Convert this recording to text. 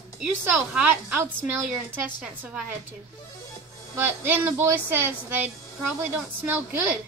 You're so hot, I would smell your intestines if I had to. But then the boy says they probably don't smell good.